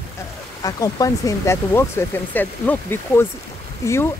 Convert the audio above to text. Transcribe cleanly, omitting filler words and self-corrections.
accompanies him, that works with him, said, look, because you